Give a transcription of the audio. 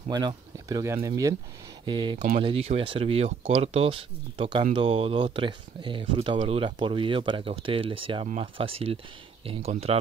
Bueno, espero que anden bien. Como les dije, voy a hacer videos cortos, tocando 2 o 3 frutas o verduras por video para que a ustedes les sea más fácil encontrar.